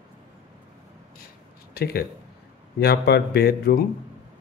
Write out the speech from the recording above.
ठीक है। यहाँ पर बेडरूम।